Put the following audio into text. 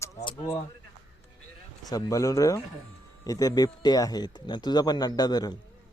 संभाळून रे हो. इथे बिबटे आहेत ना, तुझा पण नड्डा धरल.